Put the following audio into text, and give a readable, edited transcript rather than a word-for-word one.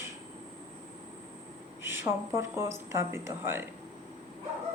সম্পর্ক স্থাপিত হয়।